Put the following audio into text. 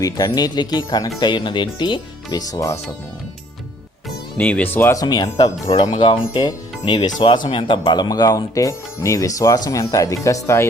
వీటన్నిటికీ కనెక్ట్ అయి ఉన్నది ఏంటి? విశ్వాసము. నీ విశ్వాసం ఎంత దృఢముగా ఉంటే, నీ విశ్వాసం ఎంత బలముగా ఉంటే, నీ విశ్వాసం ఎంత అధిక స్థాయి.